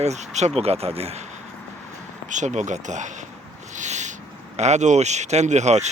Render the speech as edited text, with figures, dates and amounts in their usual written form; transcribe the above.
Jest przebogata, nie? Przebogata. Aduś, tędy chodź.